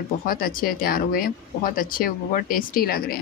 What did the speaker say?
बहुत अच्छे तैयार हुए हैं, बहुत अच्छे, बहुत टेस्टी लग रहे हैं।